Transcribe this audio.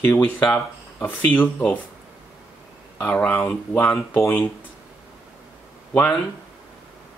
Here we have a field of around 1.1.